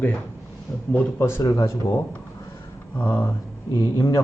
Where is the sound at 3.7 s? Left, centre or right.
Left.